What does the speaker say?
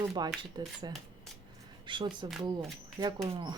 Ви бачите це? Що це було? Як воно?